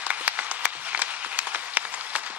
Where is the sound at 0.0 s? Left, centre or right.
Right.